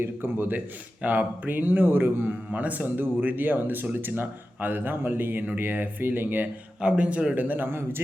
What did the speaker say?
இருக்கும்போது அப்படின்னு ஒரு மனசு வந்து உறுதியாக வந்து சொல்லுச்சுன்னா அதுதான் மல்லி என்னுடைய ஃபீலிங்கு அப்படின்னு சொல்லிட்டு வந்து நம்ம விஜய்.